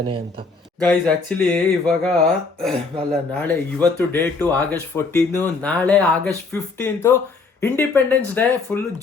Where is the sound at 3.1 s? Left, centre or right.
Centre.